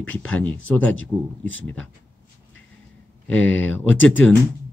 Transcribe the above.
비판이 쏟아지고 있습니다. 어쨌든.